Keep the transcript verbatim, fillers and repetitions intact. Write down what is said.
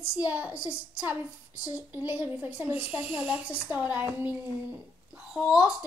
Siger, så, tager vi, så læser vi for eksempel et spørgsmål op, så står der min hårdeste.